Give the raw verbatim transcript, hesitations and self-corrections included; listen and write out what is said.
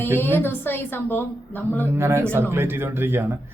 ദിവസമായി ഈ സംഭവം നമ്മൾ ഇങ്ങനെ സർക്കുലേറ്റ് ചെയ്തുകൊണ്ടിരിക്കുകയാണ്.